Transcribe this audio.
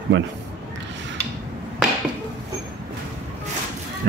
Bueno.